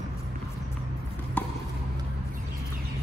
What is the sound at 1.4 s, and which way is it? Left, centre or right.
Chop, centre.